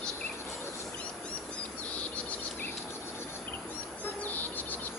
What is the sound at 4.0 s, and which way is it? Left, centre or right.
Bird, left.